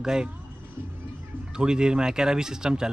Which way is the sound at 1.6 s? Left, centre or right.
Centre.